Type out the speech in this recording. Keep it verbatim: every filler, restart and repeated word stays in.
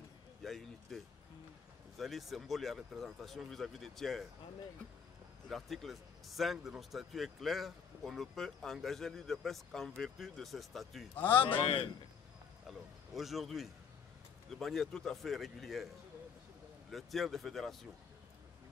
Ya unité. Ezali symbole ya représentation vis-à-vis des tiers. L'article cinq de nos statuts est clair, on ne peut engager l'U D P S qu'en vertu de ce statut. Amen. Alors, aujourd'hui, de manière tout à fait régulière, le tiers des fédérations.